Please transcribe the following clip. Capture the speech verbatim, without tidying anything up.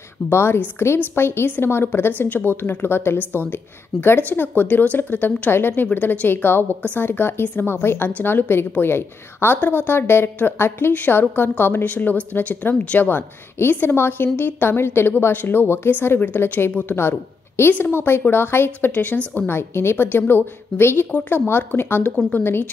భారీ స్క్రీన్స్ పై ఈ సినిమాను ప్రదర్శించబోతున్నట్లుగా తెలుస్తోంది. గడిచిన కొద్ది రోజుల క్రితం ట్రైలర్ని విడుదల చేయగా ఒక్కసారిగా ఈ సినిమాపై అంచనాలు పెరిగిపోయాయి. ఆ తర్వాత డైరెక్టర్ అట్లీ షారూఖ్ ఖాన్ కాంబినేషన్లో వస్తున్న చిత్రం జవాన్. ఈ సినిమా హిందీ, తమిళ్, తెలుగు భాషల్లో ఒకేసారి విడుదల చేయబోతున్నారు. ఈ సినిమాపై కూడా హై ఎక్స్పెక్టేషన్స్ ఉన్నాయి. ఈ నేపథ్యంలో వెయ్యి కోట్ల మార్కుని అందుకుంటుందని.